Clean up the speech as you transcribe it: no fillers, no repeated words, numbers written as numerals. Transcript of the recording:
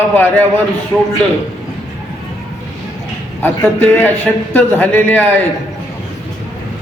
वाऱ्यावर सोडलं. आता ते अशक्त झालेले आहेत.